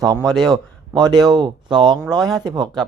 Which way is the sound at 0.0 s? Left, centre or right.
Centre.